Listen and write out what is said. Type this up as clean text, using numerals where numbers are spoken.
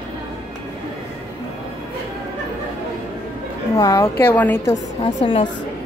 Wow, qué bonitos hacen los.